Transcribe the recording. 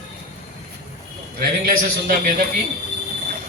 Driving licence ఉందా మీ అందరికీ?